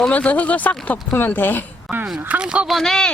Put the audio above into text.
넣으면서 흙을 싹 덮으면 돼. 한꺼번에.